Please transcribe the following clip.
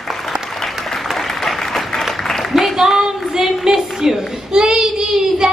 Mesdames et messieurs, ladies.